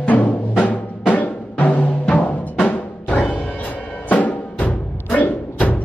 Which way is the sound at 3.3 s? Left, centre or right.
Left.